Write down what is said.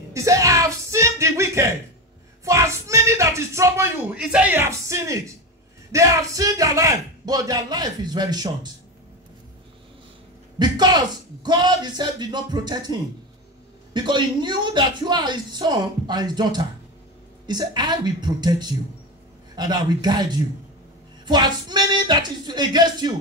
He said, "I have seen the wicked. For as many that is trouble you," he said, "He have seen it. They have seen their life, but their life is very short." Because God himself did not protect him. Because he knew that you are his son and his daughter. He said, "I will protect you and I will guide you. For as many that is against you,